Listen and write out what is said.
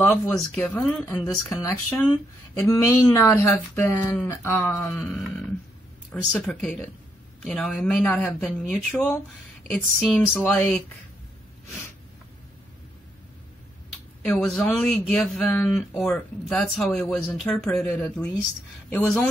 Love was given in this connection. It may not have been reciprocated. You know, it may not have been mutual. It seems like it was only given, or that's how it was interpreted at least. It was only